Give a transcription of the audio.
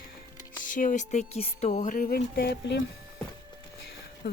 Ще ось такі 100 гривень теплі.